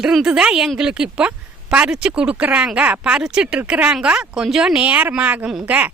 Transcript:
இருந்து தான் எங்களுக்கு இப்போ பறித்து கொடுக்குறாங்க, பறிச்சிட்டு இருக்கிறாங்க. கொஞ்சம் நேரமாகுங்க.